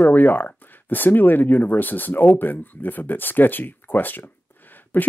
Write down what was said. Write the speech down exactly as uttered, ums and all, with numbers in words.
Where we are. The simulated universe is an open, if a bit sketchy, question. But